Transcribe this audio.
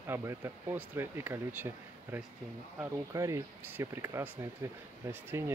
об это острое и колючее растение. Араукарии все прекрасные эти растения.